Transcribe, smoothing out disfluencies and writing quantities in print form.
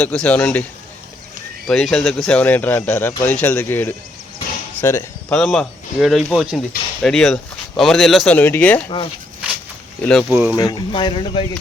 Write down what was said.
తక్కువ 7 అండి. 10 నిమిషాలు తక్కువ 7 ఏంట్రా అంటారా? 10 నిమిషాలు తక్కువ 7. సరే పదమ్మా, 7 అయిపో వచ్చింది, రెడీ అవుదాం. మమ్మల్ని వెళ్ళొస్తాను ఇంటికి. ఈలోపు మేము మా రెండు బైక్.